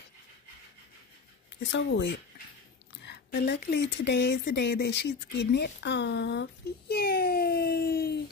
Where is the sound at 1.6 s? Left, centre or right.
Left.